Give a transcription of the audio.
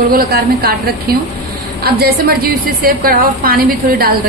गोल गोल आकार में काट रखी हूँ। आप जैसे मर्जी उसे सेव करा और पानी भी थोड़ी डाल।